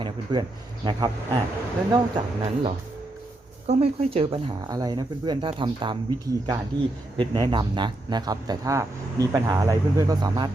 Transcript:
นะเพื่อนๆนะครับและนอกจากนั้นเหรอ ก็ไม่ค่อยเจอปัญหาอะไรนะเพื่อนๆ ถ้าทำตามวิธีการที่เพชรแนะนำนะครับ แต่ถ้ามีปัญหาอะไรเพื่อนๆก็สามารถ